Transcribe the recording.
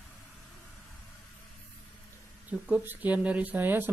Cukup sekian dari saya.